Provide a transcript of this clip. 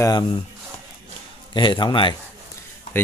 hệ thống này. Thì